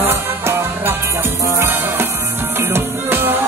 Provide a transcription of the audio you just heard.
ความรักยังมา หลุดล